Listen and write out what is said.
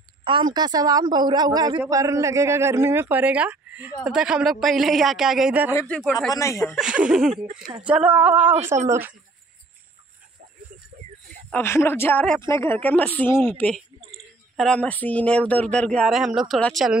आम का सब आम बौरा हुआ, अभी फल लगेगा, गर्मी में फरेगा। तब तक हम लोग पहले ही आके आ गए इधर। अपन नहीं है। चलो आओ आओ सब लोग। अब हम लोग जा रहे हैं अपने घर के मशीन पे, हरा मशीन है, उधर उधर जा रहे हैं हम लोग थोड़ा चलने।